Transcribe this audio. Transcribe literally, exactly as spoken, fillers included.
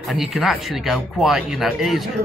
And you can actually go quite, you know, it is.